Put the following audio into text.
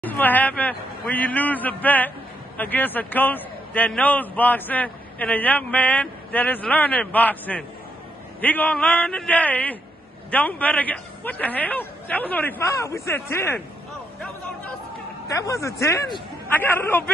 This is what happened when you lose a bet against a coach that knows boxing and a young man that is learning boxing. He gonna learn today. Don't bet against. What the hell? That was only 5. We said 10. Oh, that was only That wasn't 10. I got a little bit.